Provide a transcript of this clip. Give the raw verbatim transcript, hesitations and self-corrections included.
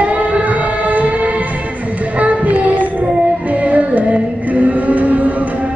I feel stable and cool.